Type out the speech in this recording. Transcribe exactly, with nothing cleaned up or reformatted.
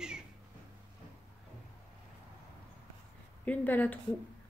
Une balle à trous.